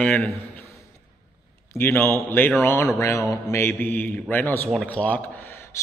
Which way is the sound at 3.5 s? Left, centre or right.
Left.